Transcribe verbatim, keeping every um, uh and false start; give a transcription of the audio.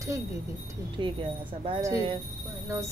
ठीक दीदी, ठीक। ठीक है, अच्छा, बाय बाय। ठीक, नमस्ते।